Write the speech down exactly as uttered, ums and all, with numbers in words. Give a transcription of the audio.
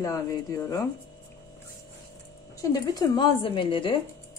İlave ediyorum. Şimdi bütün malzemeleri